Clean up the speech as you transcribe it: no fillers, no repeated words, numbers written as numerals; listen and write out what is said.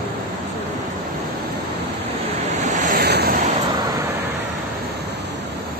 (no speech)